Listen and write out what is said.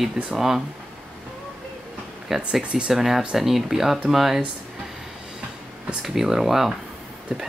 This along. Got 67 apps that need to be optimized. This could be a little while.